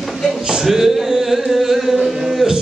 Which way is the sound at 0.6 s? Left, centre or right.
Centre.